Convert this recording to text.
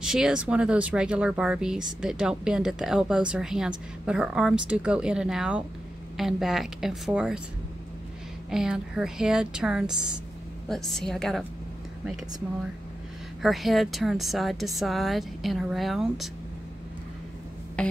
She is one of those regular Barbies that don't bend at the elbows or hands, but her arms do go in and out and back and forth. And her head turns, let's see, I gotta make it smaller. Her head turns side to side and around.